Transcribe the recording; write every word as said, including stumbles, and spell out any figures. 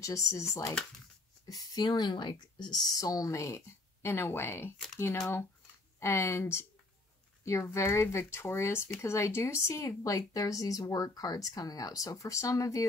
Just is like feeling like soulmate in a way, you know, and you're very victorious because I do see like there's these work cards coming up. So for some of you,